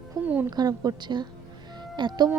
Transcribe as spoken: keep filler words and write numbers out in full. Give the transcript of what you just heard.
খুব মন খারাপ করছে, এত মন।